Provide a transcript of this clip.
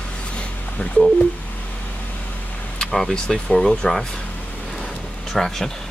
Pretty cool. Obviously, four-wheel drive, traction.